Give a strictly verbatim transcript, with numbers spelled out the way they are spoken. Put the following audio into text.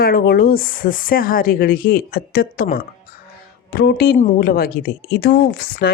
ಕಾಳುಗಳು ಸಸ್ಯಾಹಾರಿಗಳಿಗೆ ಅತ್ಯುತ್ತಮ ಪ್ರೋಟೀನ್ ಮೂಲವಾಗಿದೆ. ಇದು ಸ್ನಾಯು.